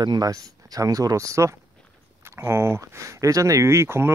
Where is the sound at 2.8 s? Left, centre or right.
Right.